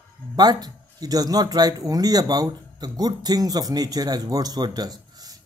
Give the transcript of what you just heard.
But he does not write only about the good things of nature as Wordsworth does.